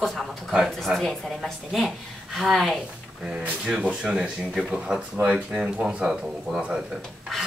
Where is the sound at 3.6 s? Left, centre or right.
Centre.